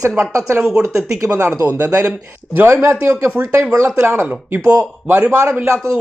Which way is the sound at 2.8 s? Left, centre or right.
Right.